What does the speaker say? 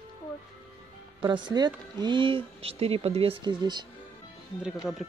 Вот. Браслет и 4 подвески здесь. Смотри, какая прикольная.